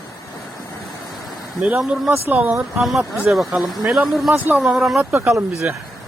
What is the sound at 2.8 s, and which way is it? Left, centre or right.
Speech, centre.